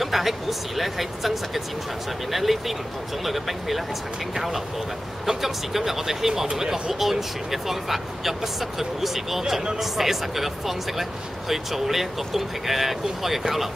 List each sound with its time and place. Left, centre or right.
0.0 s speech: centre
5.4 s speech: centre